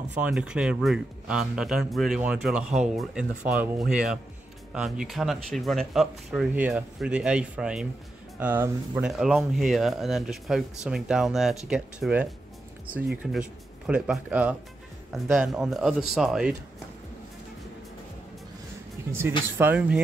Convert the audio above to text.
Find a clear route, and I don't really want to drill a hole in the firewall here. You can actually run it up through here, through the A-frame, run it along here, and then just poke something down there to get to it, so you can just pull it back up. And then on the other side, you can see this foam here.